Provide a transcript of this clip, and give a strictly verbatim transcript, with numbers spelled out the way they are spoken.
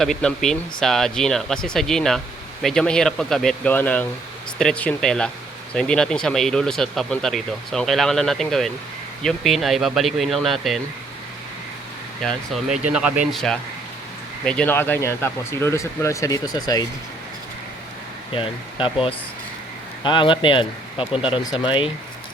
Kabit ng pin sa Gina. Kasi sa Gina, medyo mahirap pagkabit gawa ng stretch yung tela. So hindi natin siya mailulusot papunta rito. So ang kailangan lang natin gawin, yung pin ay babalikuin lang natin. Yan. So medyo nakabend siya. Medyo nakaganyan. Tapos ilulusot mo lang siya dito sa side. Yan. Tapos aangat na yan papunta ron sa may